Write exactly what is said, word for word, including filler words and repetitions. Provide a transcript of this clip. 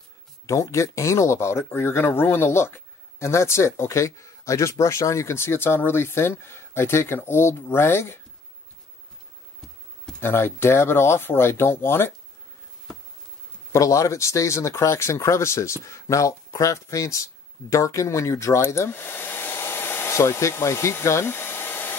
Don't get anal about it or you're gonna ruin the look. And that's it, okay? I just brushed on. You can see it's on really thin. I take an old rag and I dab it off where I don't want it. But a lot of it stays in the cracks and crevices. Now, craft paints darken when you dry them. So I take my heat gun.